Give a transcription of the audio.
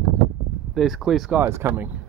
There's clear skies coming.